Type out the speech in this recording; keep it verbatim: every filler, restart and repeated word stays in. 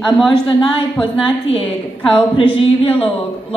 A možda najpoznatijeg kao preživjelog.